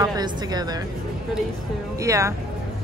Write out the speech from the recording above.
Outfits together. For these two. Yeah.